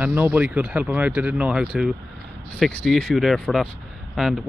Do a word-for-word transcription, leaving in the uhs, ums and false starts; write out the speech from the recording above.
And nobody could help him out. They didn't know how to fix the issue there for that. And